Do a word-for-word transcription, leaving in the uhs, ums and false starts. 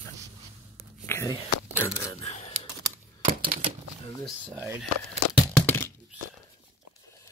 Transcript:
Okay, and then on this side, oops.